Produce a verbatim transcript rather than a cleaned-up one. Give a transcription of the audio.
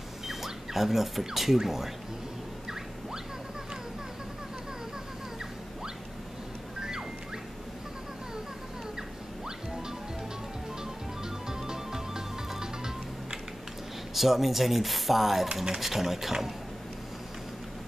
I have enough for two more. So that means I need five the next time I come.